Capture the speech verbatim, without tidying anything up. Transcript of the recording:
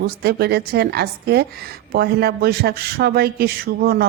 বুঝতে পেরেছেন আজকে পহেলা বৈশাখ। সবাইকে শুভ।